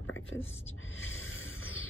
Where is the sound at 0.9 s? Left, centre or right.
Left.